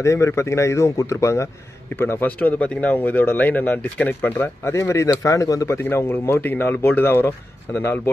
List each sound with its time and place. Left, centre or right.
0.0 s a man's voice: left
2.0 s speech: left
4.7 s a man's voice: left
5.9 s speech: left